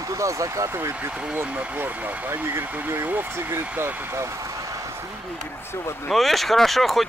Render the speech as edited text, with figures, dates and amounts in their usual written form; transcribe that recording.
Туда закатывает, говорит, рулон на двор, нахуй. Они, говорит, у него и овцы, говорит, нахуй, там, свиньи, говорит, все в одной. Ну, видишь, хорошо, хоть.